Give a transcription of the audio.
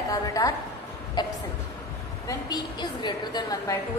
Bicarbonate are absent. When P is greater than 1 by 2,